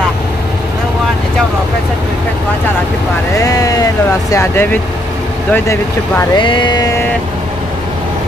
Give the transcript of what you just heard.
တော့ဝါနေကြောက်တော့ဖက်ဆက်တွေဖက်သွားကြတာဖြစ်ပါတယ်လို့ဆရာဒေးဗစ်ဒွိဒေးဗစ်ဖြစ်ပါတယ်။